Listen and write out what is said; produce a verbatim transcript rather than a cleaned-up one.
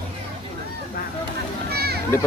Hindi.